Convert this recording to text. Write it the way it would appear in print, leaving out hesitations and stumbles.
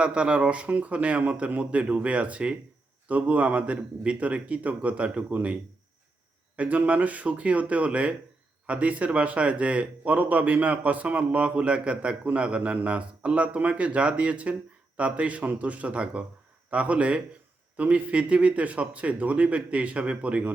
তাআলার অসংখ্য নেয়ামতের মধ্যে ডুবে আছি, তবু আমাদের ভিতরে কৃতজ্ঞতাটুকু নেই। একজন মানুষ সুখী হতে হলে হাদিসের ভাষায় যে অরদা বিমা কসম আল্লাহু লাকা তাকুন আগনান নাস, আল্লাহ তোমাকে যা দিয়েছেন তাতেই সন্তুষ্ট থাকো, তাহলে তুমি পৃথিবীতে সবচেয়ে ধনী ব্যক্তি হিসাবে পরিগণিত।